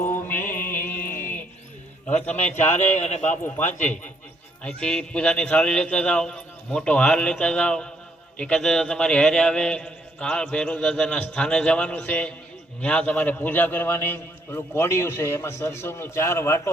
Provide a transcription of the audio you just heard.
હવે તમે ચારે અને બાપુ પાંચે અહીંથી પૂજાની થાળી લેતા જાઓ, મોટો હાર લેતા જાઓ. ટીકા દાદા તમારી હારે આવે. કાળ ભૈરવ દાદાના સ્થાને જવાનું છે, ત્યાં તમારે પૂજા કરવાની. પેલું કોડિયું છે, એમાં સરસવનું ચાર વાટો.